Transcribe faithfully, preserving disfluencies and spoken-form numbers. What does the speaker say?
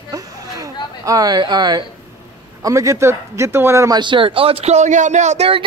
All right, all right. I'm gonna get the get the one out of my shirt. Oh, it's crawling out now. There it goes.